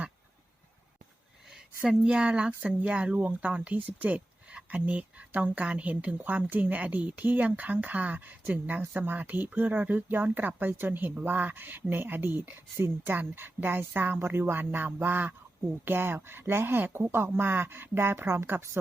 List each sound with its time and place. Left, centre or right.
1.8 s speech: centre; by 18.8 s right